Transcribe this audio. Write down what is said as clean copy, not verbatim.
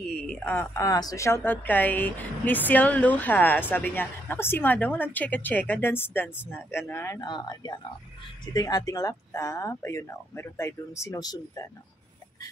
So shout out kay Lucille Luha. Sabi niya, naku si Madam, walang cheka-cheka, dance-dance na. Ganun. Ayan, oh. So, ito yung ating laptop. Ayun, oh. Meron tayo dun sinusundan. Oh.